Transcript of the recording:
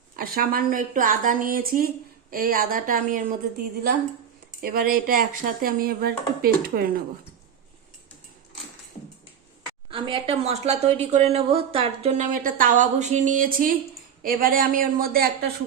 আর সামান্য একটু আদা নিয়েছি, এই আদাটা আমি এর মধ্যে দিয়ে দিলাম। এবারে এটা একসাথে আমি এবার একটু পেস্ট করে নেব। আমি একটা মশলা তৈরি করে নেব, তার জন্য আমি একটা তাওয়া বসিয়ে নিয়েছি। এবারে আমি ওর মধ্যে একটা